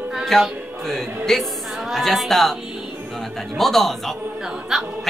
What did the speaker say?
キャップです。アジャスター、どなたにもどうぞ。どうぞ。は